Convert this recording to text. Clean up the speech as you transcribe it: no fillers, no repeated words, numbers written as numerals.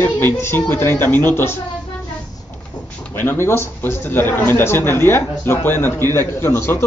25 y 30 minutos. Bueno amigos, pues esta es la recomendación del día. Lo pueden adquirir aquí con nosotros.